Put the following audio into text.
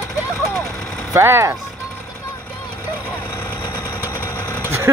Fast.